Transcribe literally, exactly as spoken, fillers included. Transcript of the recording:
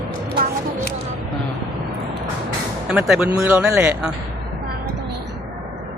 วางไว้ตรงนี้ดูครับ อ่า ให้มันไต่บนมือเรานั่นแหละอ่ะ วางไว้ตรงนี้